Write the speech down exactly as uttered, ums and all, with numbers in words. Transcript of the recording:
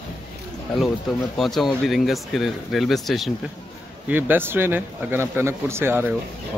Hello, तो मैं पहुंचा हूँ अभी रिंगस के रेलवे स्टेशन पे। ये बेस्ट ट्रेन है अगर आप टनकपुर से आ रहे हो।